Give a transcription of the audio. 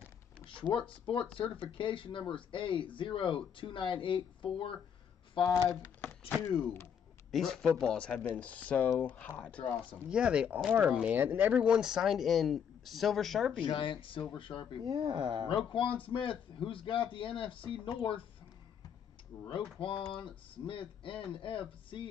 Schwartz Sports certification number is A0298452. These footballs have been so hot. They're awesome. Yeah, they are, man. And everyone signed in silver Sharpie. Giant silver Sharpie. Yeah. Roquan Smith, who's got the NFC North? Roquan Smith, NFC.